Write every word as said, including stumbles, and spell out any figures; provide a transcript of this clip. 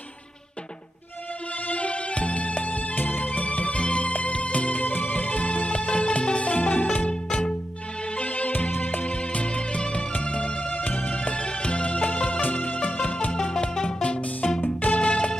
(no speech)